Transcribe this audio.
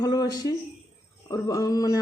ভালোবাসি। ওর মানে।